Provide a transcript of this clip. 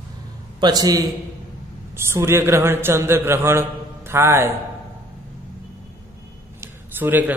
પછી સૂર્યગ્રહણ, ચંદ્રગ્રહણ થાય. સૂર્યગ્રહણ.